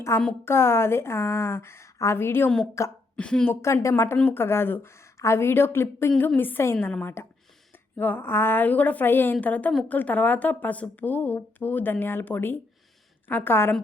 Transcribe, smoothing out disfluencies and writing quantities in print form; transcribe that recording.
ఆ ముక్క అదే ఆ వీడియో ముక్క, ముక్క అంటే మటన్ ముక్క కాదు, ఆ video clipping miss అయిందనమాట. అవి కూడా ఫ్రై అయిన తర్వాత ముక్కల తర్వాత పసుపు, ఉప్పు, ధనియాల పొడి, ఆ కారం.